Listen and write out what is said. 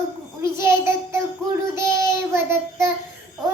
Vijay Datta Gurudev Datta.